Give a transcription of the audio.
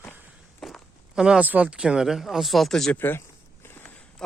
Ana asfalt kenarı, asfalta cephe.